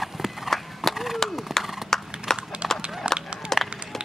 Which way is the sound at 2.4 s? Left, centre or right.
Right.